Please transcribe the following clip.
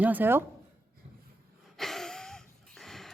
안녕하세요.